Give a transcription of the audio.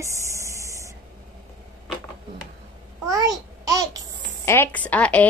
S. Y, X. X, A,